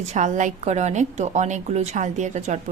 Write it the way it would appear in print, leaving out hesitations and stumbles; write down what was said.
ঝাল লাইক করে অনেক, তো অনেকগুলো ঝাল দিয়ে একটা চটপটি।